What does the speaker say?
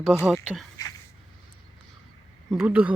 Багато. Буду.